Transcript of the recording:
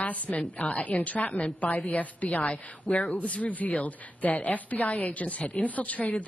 Entrapment by the FBI, where it was revealed that FBI agents had infiltrated